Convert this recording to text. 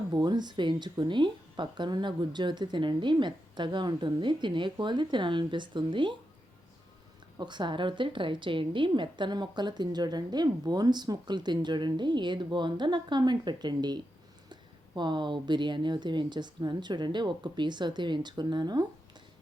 Bones వేయించుకుని పక్కనున్న గుజ్జు అయితే తినండి, మెత్తగా ఉంటుంది. తినే కొలది తినాలనిపిస్తుంది. ఒకసారి అయితే ట్రై చేయండి. మెత్తని ముక్కలు తిని చూడండి, బోన్స్ ముక్కలు తిని చూడండి, ఏది బాగుందో నాకు కామెంట్ పెట్టండి. వావ్, బిర్యానీ అయితే వేయించేసుకున్నాను చూడండి. ఒక్క పీస్ అయితే వేయించుకున్నాను.